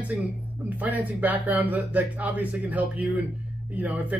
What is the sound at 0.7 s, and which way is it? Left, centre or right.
Speech, right.